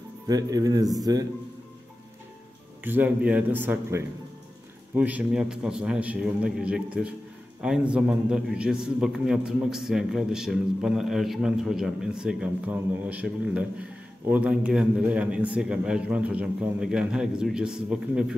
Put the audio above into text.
Ve evinizde güzel bir yerde saklayın. Bu işlemi yaptıktan sonra her şey yoluna girecektir. Aynı zamanda ücretsiz bakım yaptırmak isteyen kardeşlerimiz bana Ercüment Hocam Instagram kanalına ulaşabilirler. Oradan gelenlere, yani Instagram Ercüment Hocam kanalına gelen herkese ücretsiz bakım yapıyorum.